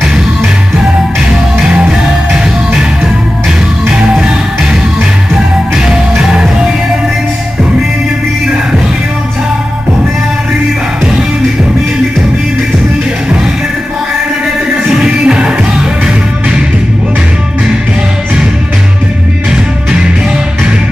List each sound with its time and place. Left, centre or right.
1.7 s music: right
3.9 s music: centre
5.9 s music: centre
14.9 s music: centre